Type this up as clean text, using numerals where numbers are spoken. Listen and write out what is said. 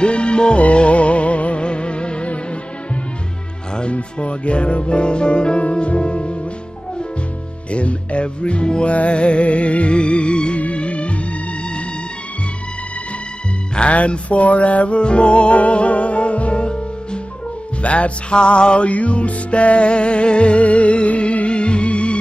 And more, unforgettable in every way, and forevermore, that's how you stay.